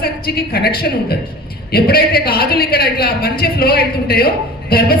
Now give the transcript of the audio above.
సంచికి connection ఉంటుంది. ఎప్పుడైతే గాజులు ఇక్కడ ఇట్లా మంచి ఫ్లో అవుతుంటాయో గర్భ